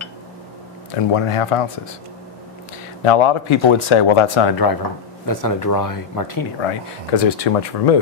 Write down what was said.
And 1.5 ounces. Now, a lot of people would say, well, that's not a dry martini, right? Because there's too much vermouth.